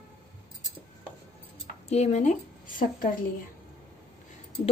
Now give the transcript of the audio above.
ये मैंने शक्कर लिया।